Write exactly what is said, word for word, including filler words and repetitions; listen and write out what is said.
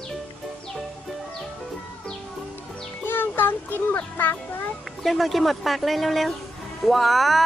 ยังต้องกินหมดปากเลย ยังต้องกินหมดปากเลยเร็วๆ ว้า